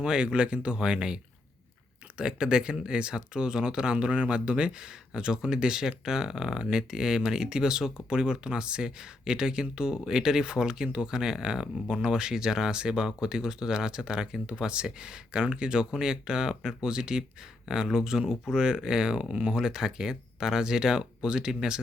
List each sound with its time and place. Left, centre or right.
0.0 s speech: right
0.8 s speech: right
4.0 s speech: right